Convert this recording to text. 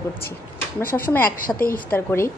করছি। আমরা সবসময় একসাথে ইফতার করি।